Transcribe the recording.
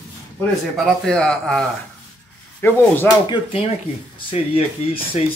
Por exemplo, ela tem eu vou usar o que eu tenho aqui. Seria aqui 6.